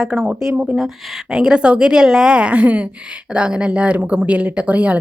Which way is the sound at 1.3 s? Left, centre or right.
Centre.